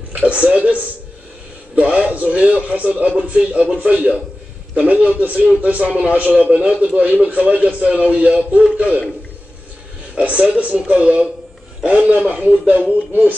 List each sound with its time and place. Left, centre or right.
0.1 s a man's voice: right
10.1 s a man's voice: right